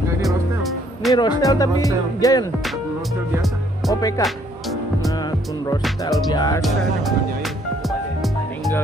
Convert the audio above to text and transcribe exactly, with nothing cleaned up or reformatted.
Nah, ini rostel. Ini rostel tapi Giant. Akun rostel biasa. O P K. Nah, akun rostel biasa nih. Tinggal.